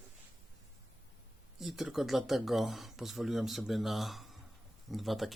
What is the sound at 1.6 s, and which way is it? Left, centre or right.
Speech, centre.